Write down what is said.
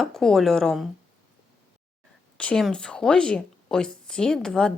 Кольором. Чим схожі ось ці два